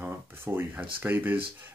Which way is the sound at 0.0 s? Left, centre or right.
Right.